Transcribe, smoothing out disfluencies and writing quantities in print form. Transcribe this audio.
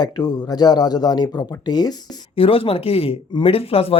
Back to Raza Rajadhani properties. ఈరోజు మనకి middle class.